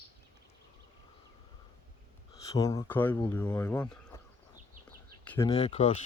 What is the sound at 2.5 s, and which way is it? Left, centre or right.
Speech, centre.